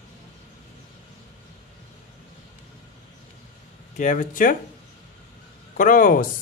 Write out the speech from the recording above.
क्या है बच्चों? क्रॉस।